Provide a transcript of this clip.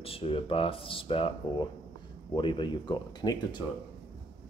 To a bath spout or whatever you've got connected to it.